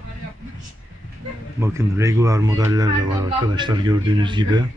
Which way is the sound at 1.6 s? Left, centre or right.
Centre.